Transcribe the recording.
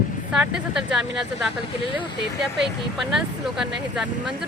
60 ते 70 जामीन अर्ज दाखल केलेले होते. त्यापैकी 50 लोकांना हे जामीन मंजूर.